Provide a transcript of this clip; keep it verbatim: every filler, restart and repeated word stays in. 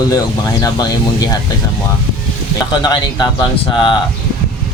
Og mga hinabang imong gihatag sa mua. Ako na kining tabang sa.